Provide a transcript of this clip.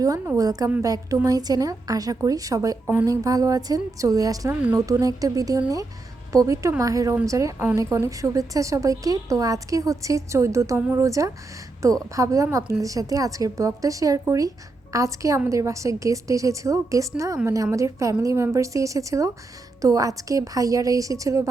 Everyone, welcome back to my channel. আশা করি সবাই অনেক ভালো আছেন। চলে আসলাম নতুন একটা ভিডিও নিয়ে। পবিত্র মাহে রমজানে অনেক অনেক শুভেচ্ছা সবাইকে। তো আজকে হচ্ছে 14তম রোজা। তো ভাবলাম আপনাদের সাথে আজকের ব্লগটা শেয়ার করি। আজকে আমাদের বাসায় গেস্ট এসেছিলো, গেস্ট না মানে আমাদের ফ্যামিলি মেম্বার্সই এসেছিলো। তো আজকে ভাইয়ারা এসেছিলো।